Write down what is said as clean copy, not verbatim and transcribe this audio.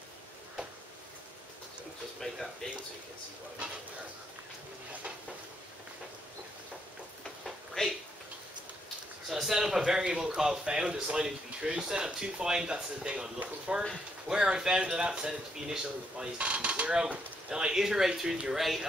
So I'll just make that big so you can see what I'm doing here. Okay. So I set up a variable called found, assign it to be true. Set up to find, that's the thing I'm looking for. Where I found it at, set it to be initialized to be 0. Then I iterate through the array.